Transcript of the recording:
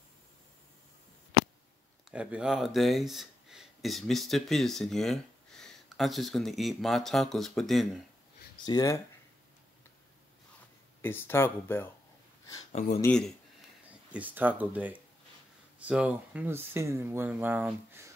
Happy holidays. It's Mr. Peterson here. I'm just gonna eat my tacos for dinner. See that? It's Taco Bell. I'm gonna eat it. It's taco day. So I'm just sitting around.